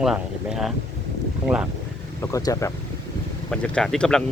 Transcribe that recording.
หลังเห็นไหมฮะ ข้างหลังเราก็จะแบบ บรรยากาศที่กำลัง